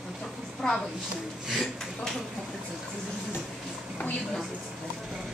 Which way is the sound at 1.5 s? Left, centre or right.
Centre.